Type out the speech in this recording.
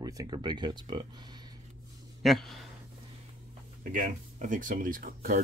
We think are big hits, but yeah. Again, I think some of these cards